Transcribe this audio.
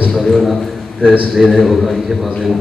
Stavěl na té stejné lokalitě bazénu.